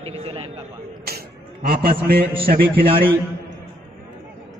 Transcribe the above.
आपस में सभी खिलाड़ी।